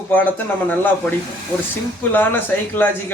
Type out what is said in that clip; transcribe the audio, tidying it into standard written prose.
பாடத்தை நம்ம நல்லா படிப்போம். ஒரு சிம்பிளான சைக்கலாஜிக்கல்.